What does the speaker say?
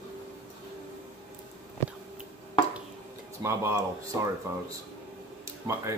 It's my bottle. Sorry, folks.